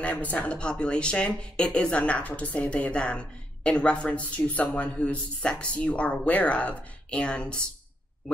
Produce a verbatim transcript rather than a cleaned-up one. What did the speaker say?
Nine percent of the population, it is unnatural to say they, them in reference to someone whose sex you are aware of and.